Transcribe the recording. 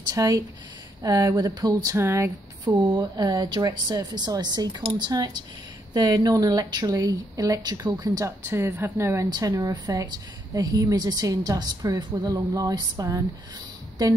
Tape with a pull tag for direct surface IC contact. They're non-electrical conductive, have no antenna effect, they're humidity and dust proof with a long lifespan. They're